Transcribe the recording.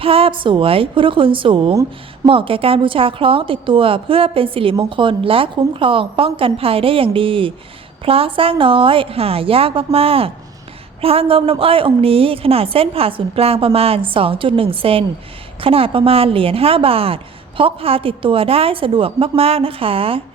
ภาพสวย พุทธคุณสูง เหมาะแก่การบูชาคล้องติดตัวเพื่อเป็นสิริมงคลและคุ้มครองป้องกันภัยได้อย่างดี พระสร้างน้อยหายากมากๆ พระงบน้ำอ้อยองค์นี้ขนาดเส้นผ่าศูนย์กลางประมาณ 2.1 เซน ขนาดประมาณเหรียญ5 บาท พกพาติดตัวได้สะดวกมากๆนะคะ